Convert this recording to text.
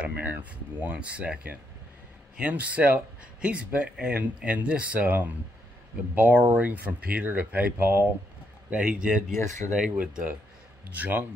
Catamaran for 1 second. Himself, he's been, and this borrowing from Peter to pay Paul that he did yesterday with the junk.